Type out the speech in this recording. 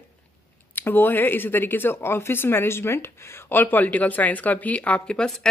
वो है। इसी तरीके से ऑफिस मैनेजमेंट और पॉलिटिकल साइंस का भी आपके पास।